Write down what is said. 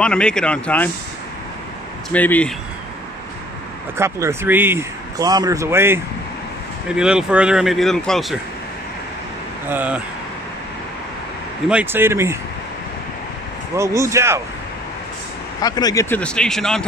Want to make it on time. It's maybe a couple or 3 kilometers away, maybe a little further, maybe a little closer. You might say to me, well, Wudjau, how can I get to the station on